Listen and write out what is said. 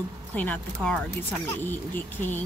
Clean out the car, get something to eat, and get King.